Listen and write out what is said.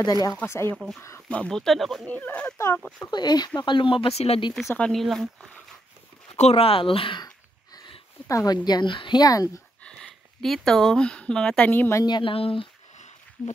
Dali ako kasi ayoko maabutan ako nila. Takot ako eh. Baka lumabas sila dito sa kanilang koral. Takot dyan. Yan. Dito, mga taniman niya ng